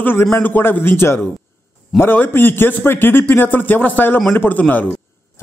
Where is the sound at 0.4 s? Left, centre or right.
Left.